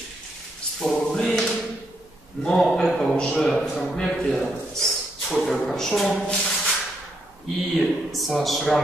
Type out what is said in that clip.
100 рублей, но это уже в комплекте с кофе-ковшом и со.